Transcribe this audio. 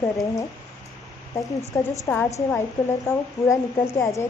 कर रहे हैं ताकि उसका जो स्टार्च है वाइट कलर का वो पूरा निकल के आ जाए।